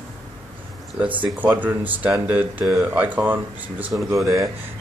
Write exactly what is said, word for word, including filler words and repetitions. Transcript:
So that's the quadrant standard uh, icon. So I'm just gonna go there.